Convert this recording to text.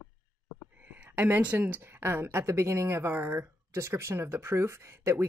I mentioned at the beginning of our description of the proof that we